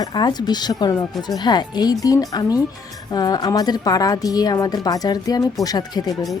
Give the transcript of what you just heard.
আজ বিশ্বকর্মা পুজো। হ্যাঁ, এই দিন আমি আমাদের পাড়া দিয়ে, আমাদের বাজার দিয়ে আমি প্রসাদ খেতে বেরোই।